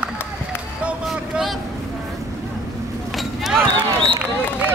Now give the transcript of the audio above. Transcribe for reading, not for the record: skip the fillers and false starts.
Wel maken!